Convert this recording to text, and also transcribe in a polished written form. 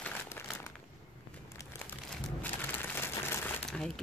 Ay.